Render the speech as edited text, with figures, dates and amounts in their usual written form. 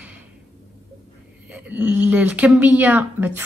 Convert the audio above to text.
الكمية ما.